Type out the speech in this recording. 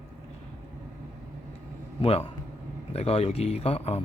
뭐야? 내가 여기가